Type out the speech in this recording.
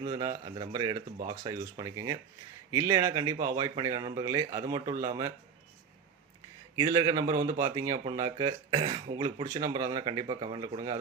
இருந்ததுன்னா அந்த நம்பரை எடுத்து பாக்ஸாக யூஸ் பண்ணிக்கோங்க. இல்லைன்னா கண்டிப்பாக அவாய்ட் பண்ணிடலாம் நண்பர்களே. அது மட்டும் இல்லாமல் இதில் இருக்கிற நம்பர் வந்து பார்த்தீங்க அப்படின்னாக்க உங்களுக்கு பிடிச்ச நம்பராக இருந்தால் கண்டிப்பாக கமெண்ட்டில் கொடுங்க.